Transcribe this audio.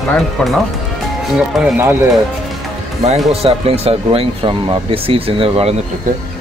Plant பண்ணால் இங்கே பாருங்க, 4 mango saplings are growing from அப்படியே சீட்ஸ் இந்த வளர்ந்துட்டுருக்கு.